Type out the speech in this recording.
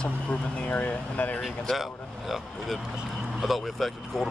Some improvement in that area against Florida. Yeah, we did. I thought we affected the quarterback.